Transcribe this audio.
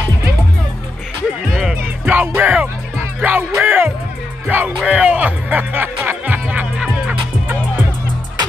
Go Will! Go Will! Go Will!